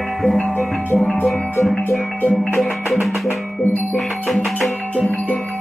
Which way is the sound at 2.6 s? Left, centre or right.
Centre.